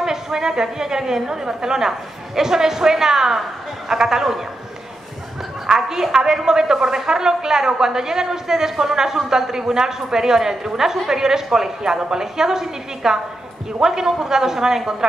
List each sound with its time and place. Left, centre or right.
0.0 s a woman's voice: centre
5.7 s a woman's voice: centre